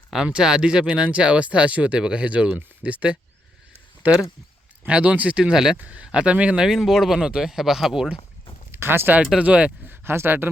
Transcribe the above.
आमच्या आधीच्या पिनांची अवस्था अशी होते बघा, हे जळून दिसते. तर ह्या दोन सिस्टीम झाल्या. आता मी एक नवीन बोर्ड बनवतो आहे. हे बघा, हा बोर्ड, हा स्टार्टर जो आहे, हा स्टार्टर.